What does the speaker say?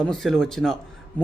సమస్యలు వచ్చినా.